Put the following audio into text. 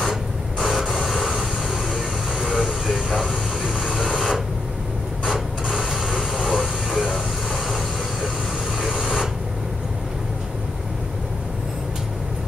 Vi kører til gamle system hernede. Over de der.